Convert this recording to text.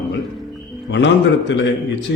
வனாந்தரத்திலே இச்சை.